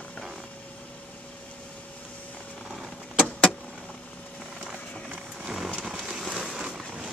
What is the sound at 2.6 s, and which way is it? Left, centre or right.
Vehicle, centre.